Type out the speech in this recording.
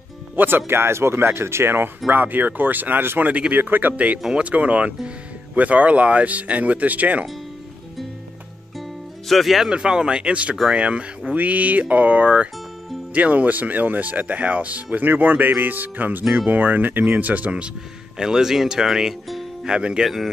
What's up, guys? Welcome back to the channel. Rob here, of course, and I just wanted to give you a quick update on what's going on with our lives and with this channel. So if you haven't been following my Instagram, we are dealing with some illness at the house. With newborn babies comes newborn immune systems, and Lizzie and Tony have been getting